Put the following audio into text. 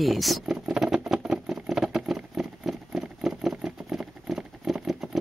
Keys.